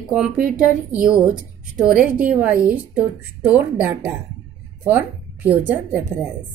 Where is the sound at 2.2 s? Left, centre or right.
Centre.